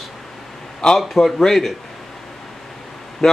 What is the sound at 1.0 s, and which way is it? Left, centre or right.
Speech, centre.